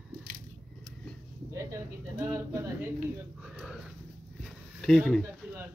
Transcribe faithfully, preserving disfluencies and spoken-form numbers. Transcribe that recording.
ठीक नहीं।